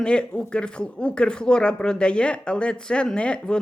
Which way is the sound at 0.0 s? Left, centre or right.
Centre.